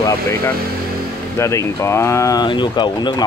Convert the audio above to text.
Phù hợp với các gia đình có nhu cầu uống nước nóng.